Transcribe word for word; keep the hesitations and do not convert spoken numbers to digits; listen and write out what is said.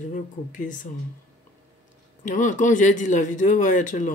Je vais copier ça. Comme j'ai dit, la vidéo va être longue.